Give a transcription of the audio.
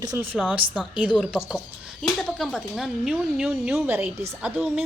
Beautiful flowers தான். இது ஒரு பக்கம். இந்த பக்கம் பார்த்தீங்கன்னா new new new varieties, அதுவுமே.